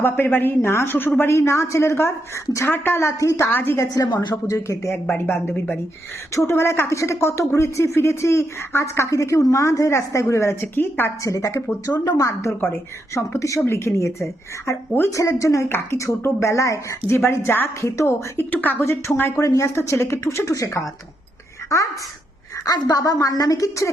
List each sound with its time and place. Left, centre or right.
0.0 s speech: left
3.4 s speech: left
3.8 s a woman's voice: left
4.4 s speech: left
5.0 s speech: left
6.3 s speech: left
11.2 s speech: left
17.1 s speech: left
17.8 s speech: left
18.5 s speech: left
18.8 s speech: left
19.4 s speech: left
22.6 s a woman's voice: left